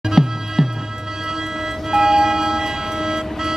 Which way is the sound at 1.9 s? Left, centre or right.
Centre.